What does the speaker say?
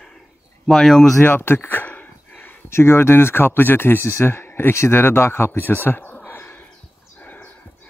Banyomuzu yaptık. Şu gördüğünüz kaplıca tesisi. Ekşidere Dağ Kaplıcası.